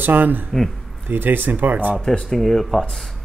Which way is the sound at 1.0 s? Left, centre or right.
Right.